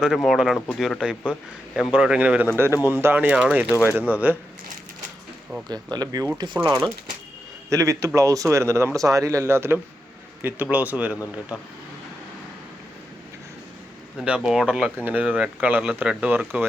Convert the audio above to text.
ഒരു മോഡലാണ്, പുതിയൊരു ടൈപ്പ് എംബ്രോയ്ഡറി ഇങ്ങനെ വരുന്നുണ്ട്. ഇതിന്റെ മുന്താണിയാണ് ഇത് വരുന്നത്. ഓക്കെ, നല്ല ബ്യൂട്ടിഫുള്ളാണ്. ഇതിൽ വിത്ത് ബ്ലൗസ് വരുന്നുണ്ട്. നമ്മുടെ സാരിയിൽ എല്ലാത്തിലും വിത്ത് ബ്ലൗസ് വരുന്നുണ്ട് കേട്ടോ. ഇതിന്റെ ആ ബോർഡറിലൊക്കെ ഇങ്ങനെ ഒരു റെഡ് കളറിൽ ത്രെഡ് വർക്ക്.